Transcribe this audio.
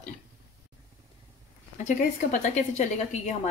अच्छा गाइस, इसका पता कैसे चलेगा कि ये हमारा